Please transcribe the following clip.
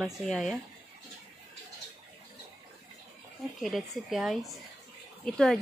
Malaysia ya. Oke, that's it guys. Itu aja.